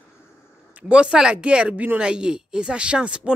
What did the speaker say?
Bosala guerre bino na ye, eza chance mpo.